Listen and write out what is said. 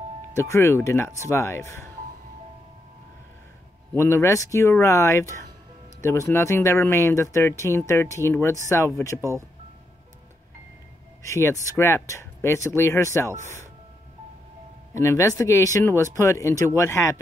The crew did not survive. When the rescue arrived, there was nothing that remained of 1313 worth salvageable. She had scrapped basically herself. An investigation was put into what happened.